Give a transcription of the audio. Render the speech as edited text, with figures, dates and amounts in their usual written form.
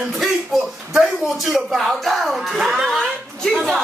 People, they want you to bow down to them. Jesus.